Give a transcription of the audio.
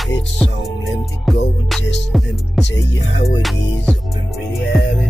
It's on, let me go and just let me tell you how it is up in reality.